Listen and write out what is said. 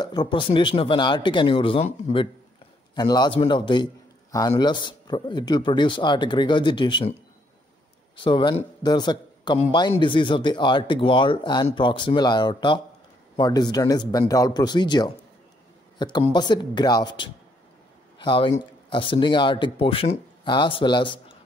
Representation of an aortic aneurysm with enlargement of the annulus, it will produce aortic regurgitation. So when there is a combined disease of the aortic valve and proximal aorta, what is done is Bentall procedure. A composite graft having ascending aortic portion as well as